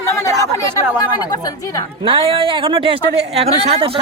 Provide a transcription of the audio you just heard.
না, এখনো টেস্টের এখনো সাত।